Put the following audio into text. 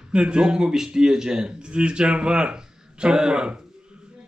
Ne diyeyim? Yok mu bir şey diyeceğin? Diyeceğim var. Çok He. var.